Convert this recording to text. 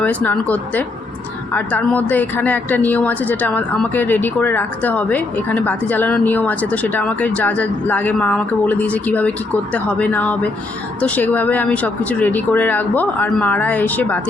স্নান করতে। আর তার মধ্যে এখানে একটা নিয়ম আছে যেটা আমাকে রেডি করে রাখতে হবে। এখানে বাতি জ্বালানোর নিয়ম আছে, তো সেটা আমাকে যা যা লাগে মা আমাকে বলে দিয়েছে কীভাবে কী করতে হবে না হবে, তো সেভাবে আমি সব কিছু রেডি করে রাখবো। আর মারা এসে বাতি।